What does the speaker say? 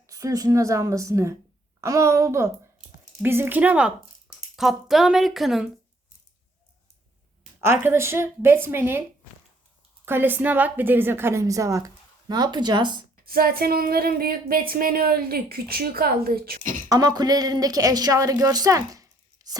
Sürüsünün azalmasını. Ama oldu. Bizimkine bak. Kaptan Amerika'nın arkadaşı Batman'in kalesine bak, bir de bizim kalemize bak. Ne yapacağız? Zaten onların büyük Batman'i öldü. Küçüğü kaldı. Ama kulelerindeki eşyaları görsen.